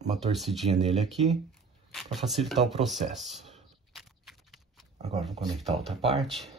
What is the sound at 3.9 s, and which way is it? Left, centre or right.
Horse, centre.